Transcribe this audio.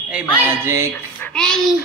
Hey, Magic. Hey.